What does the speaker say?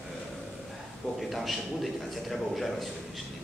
Поки там ще буде, а це треба вже на сьогоднішній день.